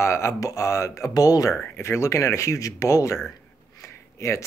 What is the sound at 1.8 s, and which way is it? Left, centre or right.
Speech, left.